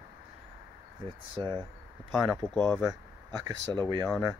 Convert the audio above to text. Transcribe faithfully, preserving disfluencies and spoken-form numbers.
It's uh, the pineapple guava, Aca sellowiana.